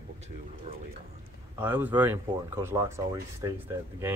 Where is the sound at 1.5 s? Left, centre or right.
Centre.